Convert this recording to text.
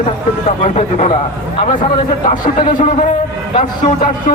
থাকতে হইতে দিব না। আমরা সারা দেশের 400 থেকে শুরু করে 500, 400।